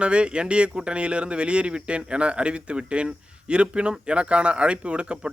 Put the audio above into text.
எனவே NDA கூட்டணியிலிருந்து வெளியேறிவிட்டேன் என அறிவித்து விட்டேன். இருப்பினும் எனக்கான அழைப்பு விடுக்கப்பட்டு.